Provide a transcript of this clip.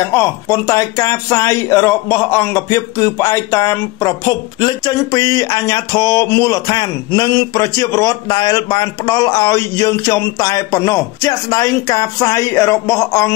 ទាំងអស់ ប៉ុន្តែការផ្សាយរបស់អង្គភាពគឺផ្អែកតាមប្រភពលេចចេញពីអាជ្ញាធរមូលដ្ឋាន និងប្រជាពលរដ្ឋដែលបានផ្ដល់ឲ្យយើងខ្ញុំតែប៉ុណ្ណោះ។ ជាក់ស្ដែងការផ្សាយរបស់អ